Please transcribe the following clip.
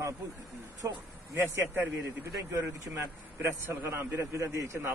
Bu çox nəsihətlər verirdi. Birdən görürdü ki, mən biraz çılğınam, biraz birdən deyir ki,